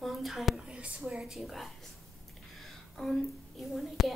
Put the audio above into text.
Long time, I swear to you guys. You want to get